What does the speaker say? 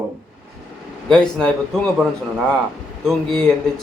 Guys, நான் இப்போ தூங்க போகிறேன்னு சொன்னேன்னா தூங்கி எந்திரிச்சு.